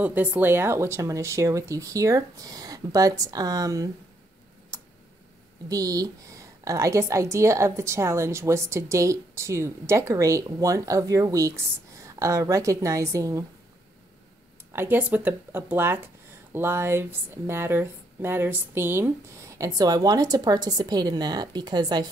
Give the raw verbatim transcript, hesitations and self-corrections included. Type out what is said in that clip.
This layout, which I'm gonna share with you here, but um, the uh, I guess idea of the challenge was to date to decorate one of your weeks, uh, recognizing, I guess, with the a Black Lives Matter Matters theme. And so I wanted to participate in that because I